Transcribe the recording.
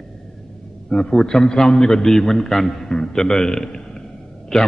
พูดซ้ำๆนี่ก็ดีเหมือนกันจะได้ จ